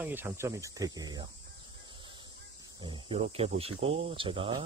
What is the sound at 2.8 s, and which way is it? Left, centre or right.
Speech, centre.